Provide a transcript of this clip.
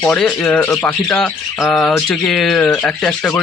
পরে পাখিটা হচ্ছে গিয়ে একটা একটা করে।